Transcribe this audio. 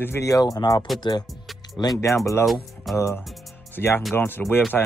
This video, and I'll put the link down below so y'all can go onto the website.